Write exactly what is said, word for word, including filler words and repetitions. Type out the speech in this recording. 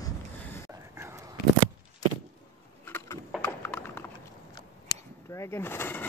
Dragon.